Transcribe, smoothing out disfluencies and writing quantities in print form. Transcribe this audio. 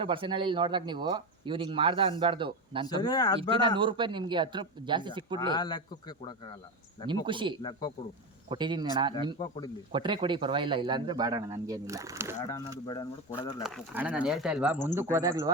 ಬರ್ಸನಹಳ್ಳಿ ನೋಡ್ದಾಗ ನೀವು ಇವ್ನಿಗೆ ಮಾಡ್ದ ಅನ್ಬಾರ್ದು. ನಾನು ಸರಿ, ಅದ್ ಬೇಡ. 100 ರೂಪಾಯಿ ನಿಮ್ಗೆ 10 ರೂಪಾಯಿ ಜಾಸ್ತಿ ಸಿಕ್ಬಿಡ್ಲಿ. ಆ ಲೆಕ್ಕಕ್ಕೆ ಕೊಡಕ್ಕಾಗಲ್ಲ. ನಿಮ್ ಖುಷಿ. ಲೆಕ್ಕ ಕೊಡು. ಕೊಟ್ಟಿದ್ದೀನಿ ಅಣ್ಣ, ನಿಮ್ ಲೆಕ್ಕ ಕೊಡಿಲ್ಲಿ. ಕೊಟ್ರೆ ಕೊಡಿ, ಪರವಾಗಿಲ್ಲ. ಇಲ್ಲ ಅಂದ್ರೆ ಬೇಡ ಅಣ್ಣ, ನನ್ಗೇನಿಲ್ಲ. ಬೇಡ ಅನ್ನೋದು ಬೇಡ ಅನ್ಬಿಟ್ಟು ಕೊಡೋದ್ರ ಲೆಕ್ಕ ಕೊಡು. ಅಣ್ಣ, ನಾನು ಹೇಳ್ತಾ ಇಲ್ವಾ, ಮುಂದಕ್ಕೆ ಹೋದಾಗ್ಲೂ.